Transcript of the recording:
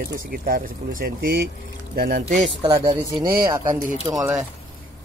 Itu sekitar 10 cm, dan nanti setelah dari sini akan dihitung oleh.